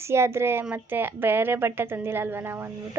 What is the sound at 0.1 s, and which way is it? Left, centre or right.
A woman's voice, right.